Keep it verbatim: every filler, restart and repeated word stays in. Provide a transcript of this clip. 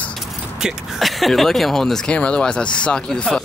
Kick. You're lucky I'm holding this camera, otherwise I'd sock you the fuck.